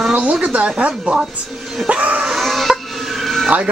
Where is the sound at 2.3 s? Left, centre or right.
Centre.